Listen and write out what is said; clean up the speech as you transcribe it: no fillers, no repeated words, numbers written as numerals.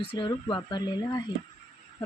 दुसरं रूप वापरलेलं आहे.